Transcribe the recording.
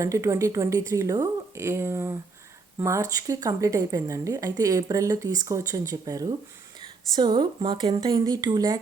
అంటే 2023లో మార్చ్కి కంప్లీట్ అయిపోయిందండి. అయితే ఏప్రిల్లో తీసుకోవచ్చు అని చెప్పారు. సో మాకెంత అయింది? 2 lakhs.